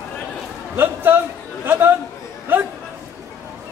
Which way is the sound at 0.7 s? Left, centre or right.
Right.